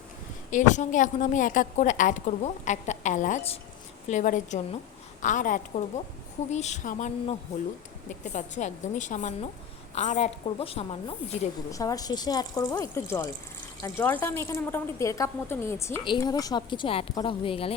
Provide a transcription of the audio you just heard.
এর সঙ্গে এখন আমি এক এক করে অ্যাড করব একটা এলাচ ফ্লেভারের জন্য, আর অ্যাড করব খুবই সামান্য হলুদ, দেখতে পাচ্ছ একদমই সামান্য, আর অ্যাড করব সামান্য জিরে গুঁড়ো। সবার শেষে অ্যাড করব একটু জল। আর জলটা আমি এখানে মোটামুটি 1.5 কাপ মতো নিয়েছি। এইভাবে সব কিছু অ্যাড করা হয়ে গেলে।